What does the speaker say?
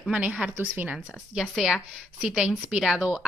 Manejar tus finanzas, ya sea si te ha inspirado.